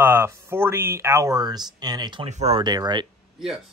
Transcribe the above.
40 hours in a 24-hour day, right? Yes.